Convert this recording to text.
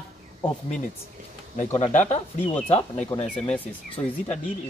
Of minutes. Na iko na data, free WhatsApp na iko na SMSs. So is it a deal?